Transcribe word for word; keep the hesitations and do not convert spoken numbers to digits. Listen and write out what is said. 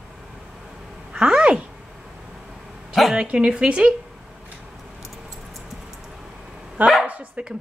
Hi! Do you like your new fleecy? Oh, it's just the